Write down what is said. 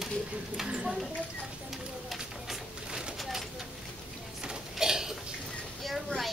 One bit of the meal was missing, just when You're right.